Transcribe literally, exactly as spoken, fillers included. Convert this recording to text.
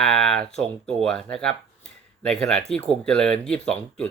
ทรงตัวนะครับ ในขณะที่คงเจริญ ยี่สิบสอง